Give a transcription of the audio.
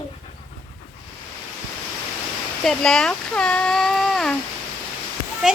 เสร็จแล้วค่ะ